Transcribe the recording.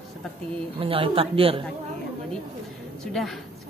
Seperti menyalahi takdir. Jadi sudah.